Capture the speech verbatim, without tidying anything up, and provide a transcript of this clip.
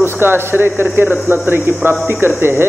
उसका आश्रय करके रत्नत्रय की प्राप्ति करते हैं।